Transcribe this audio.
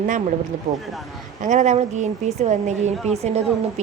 നമ്മൾ ഇവിടുന്ന് പോകും. അങ്ങനെ നമ്മൾ ഗ്രീൻ പീസ് വന്ന് ഗ്രീൻ പീസിന്റെതൊന്നും.